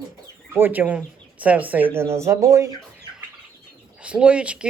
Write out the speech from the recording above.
Потім це все йде на забой. Слоєчки.